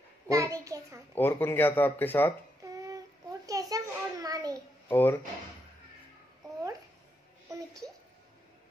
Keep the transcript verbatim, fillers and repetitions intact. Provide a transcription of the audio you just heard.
दादी के साथ। और कौन गया था आपके साथ? और केशव और मानी। और और उनकी।